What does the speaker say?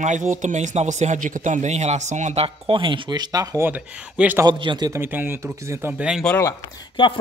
Mas vou também ensinar você uma dica também em relação a dar corrente, o eixo da roda. O eixo da roda dianteira também tem um truquezinho também, bora lá.